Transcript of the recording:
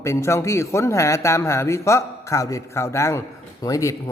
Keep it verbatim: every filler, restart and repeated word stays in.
เป็นช่องที่ค้นหาตามหาวิเคราะห์ข่าวเด็ดข่าวดัง หวยเด็ด